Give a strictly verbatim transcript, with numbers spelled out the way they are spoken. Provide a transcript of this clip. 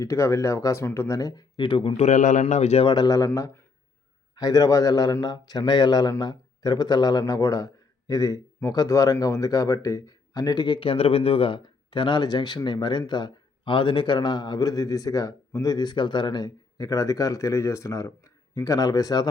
ఇటుగా వెళ్ళే అవకాశం ఉంటుందని, ఇటు గుంటూరు వెళ్ళాలన్నా, విజయవాడ వెళ్ళాలన్నా, హైదరాబాద్ వెళ్ళాలన్నా, చెన్నై వెళ్ళాలన్నా, తిరుపతి వెళ్ళాలన్నా కూడా ఇది ముఖద్వారంగా ఉంది. కాబట్టి అన్నిటికీ కేంద్ర బిందువుగా తెనాలి జంక్షన్ని మరింత ఆధునీకరణ అభివృద్ధి దిశగా ముందుకు తీసుకెళ్తారని ఇక్కడ అధికారులు తెలియజేస్తున్నారు. ఇంకా నలభై శాతం.